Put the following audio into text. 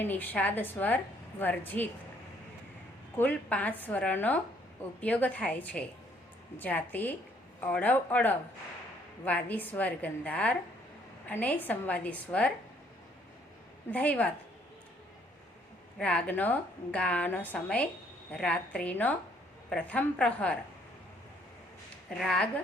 નિષાદ સ્વર વર્જિત. કુલ 5 સ્વરોનો ઉપયોગ થાય છે. જાતિ ઔડવ ઔડવ, વાદી સ્વર ગંધાર અને સંવાદી સ્વર ધૈવત. રાગનો ગાવાનો સમય રાત્રિનો પ્રથમ પ્રહર. રાગ.